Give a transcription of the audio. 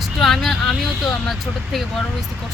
আমিও তো আমার ছোট থেকে বড় হয়েছি।